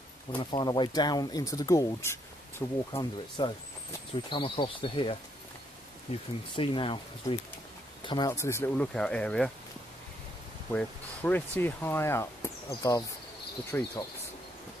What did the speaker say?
We're going to find our way down into the gorge to walk under it. So as we come across to here, you can see now as we come out to this little lookout area, we're pretty high up above the treetops.